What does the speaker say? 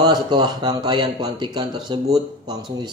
Setelah rangkaian pelantikan tersebut langsung.